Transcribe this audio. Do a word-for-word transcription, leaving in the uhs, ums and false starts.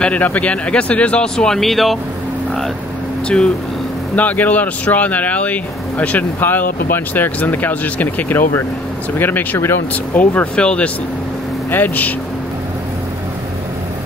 Bed it up again. I guess it is also on me though, uh, to not get a lot of straw in that alley. I shouldn't pile up a bunch there because then the cows are just gonna kick it over. So we gotta make sure we don't overfill this edge.